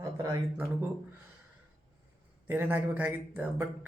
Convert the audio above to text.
ಆ ಥರ ಆಗಿತ್ತು ನನಗೂ. ಏನೇನು ಆಗಬೇಕಾಗಿತ್ತು, ಬಟ್.